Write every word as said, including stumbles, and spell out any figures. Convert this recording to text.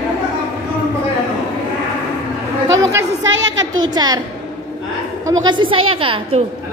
Kamu kasih saya kah tuh, Car? Kamu kasih saya kah tuh?